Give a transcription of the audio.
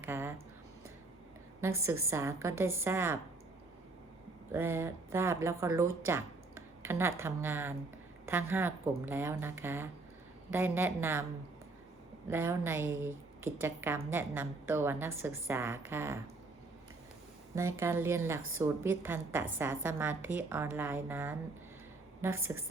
คะ นักศึกษาก็ได้ทราบ แล้วก็รู้จักคณะทำงานทั้ง 5 กลุ่มแล้วนะคะ ได้แนะนำแล้วในกิจกรรมแนะนำตัวนักศึกษาค่ะ ในการเรียนหลักสูตรวิทันตศาสตร์สมาธิออนไลน์นั้น นักศึกษา